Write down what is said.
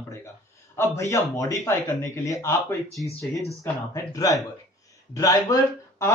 पड़ेगा। अब भैया मॉडिफाई करने के लिए आपको एक चीज चाहिए जिसका नाम है ड्राइवर। ड्राइवर।